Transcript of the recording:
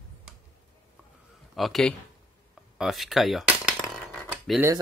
Ok? Ó, fica aí, ó. Beleza?